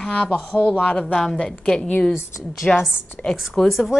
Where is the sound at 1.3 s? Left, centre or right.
Left.